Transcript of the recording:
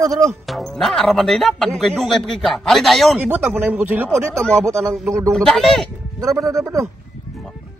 Daro. Na, araman day na, padugay-dugay pa ka. Hari dayon. Ibot ang punay mo kutsilyo po, dito mo abot anang dungog-dungog. Dali. Dara ba, dara ba.